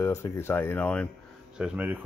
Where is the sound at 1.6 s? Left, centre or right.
Centre.